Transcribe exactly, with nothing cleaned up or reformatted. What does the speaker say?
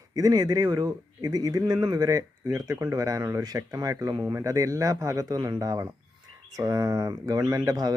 ഇതിനെതിരെ ഒരു ഇത് ഇതിൽ നിന്നും ഇവരെ ഉയർത്തിക്കൊണ്ട് വരാനുള്ള ഒരു ശക്തമായിട്ടുള്ള മൂവ്മെൻറ്റ് അത് എല്ലാ ഭാഗത്തു നിന്നുണ്ടാവണം. സോ ഗവൺമെൻറ്റിൻ്റെ ഭാഗത്തു.